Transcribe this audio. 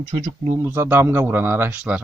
Çocukluğumuza damga vuran araçlar.